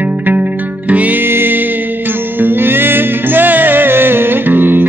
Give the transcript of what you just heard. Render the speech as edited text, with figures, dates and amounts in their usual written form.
ليه.